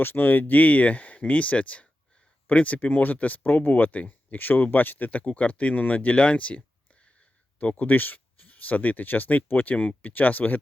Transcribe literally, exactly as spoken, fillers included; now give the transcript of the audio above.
Сплошної дії місяць. В принципі, можете спробувати. Якщо ви бачите таку картину на ділянці, то куди ж садити часник потім під час.